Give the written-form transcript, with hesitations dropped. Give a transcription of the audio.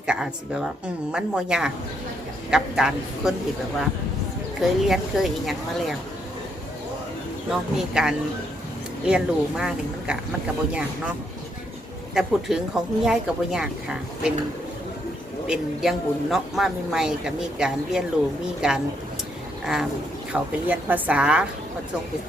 ก็อาจสิแบบว่ามันบ่ยาก กับการคนที่แบบว่า เคยเรียนเคยอีหยังมาแล้ว เนาะมีการ เรียนรู้มานี่มันก็บ่ยากเนาะ แต่พูดถึงของคุณยายก็บ่ยากค่ะ เป็นยังบุญเนาะมาใหม่ๆก็มีการเรียนรู้มีการ เขาไปเรียนภาษาพอส่งไป